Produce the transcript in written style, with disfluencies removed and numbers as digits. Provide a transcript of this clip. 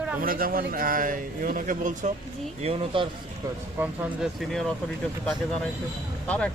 তোমরা যেমন ইউনোকে বলছো, ইউনো তার কনসার্ন যে সিনিয়র অথরিটি আছে তাকে জানাইছে, তারা।